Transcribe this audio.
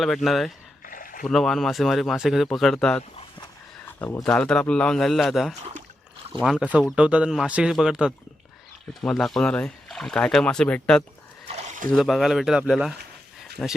भेटणार आहे पूर्ण वाहन मासेमारी, मासे कसे पकडतात. झालं तर आपलं लावून झालेलं आहे. आता वाहन कसं उठवतात आणि मासे कसे पकडतात ते तुम्हाला दाखवणार आहे. आणि काय काय मासे भेटतात ते सुद्धा बघायला भेटेल आपल्याला. अशी.